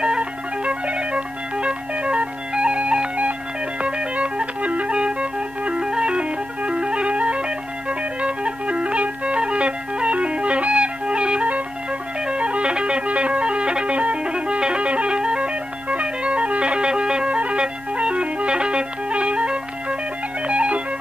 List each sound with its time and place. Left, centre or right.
0.0 s music: right
13.9 s music: right
14.2 s music: right
20.4 s organ: right